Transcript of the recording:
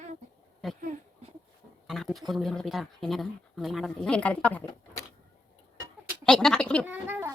ಎಣ್ಣ್ಯಾಗ ಹಂಗೆ ಮಾಡ್ಬಾರ್ದು. ಈಗ ಏನು ಖಾರ ಪಾಪಡಿ ಹಾಕ್ಬೇಕು. ಏಯ್, ಒಂದೊಂದ್ ಹಾಕ್ಬೇಕು.